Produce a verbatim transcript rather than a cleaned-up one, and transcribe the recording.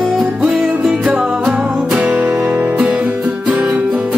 Will be gone.